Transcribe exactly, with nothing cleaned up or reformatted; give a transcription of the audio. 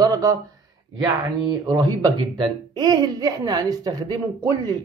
درجة يعني رهيبة جدا. إيه اللي إحنا هنستخدمه؟ كل.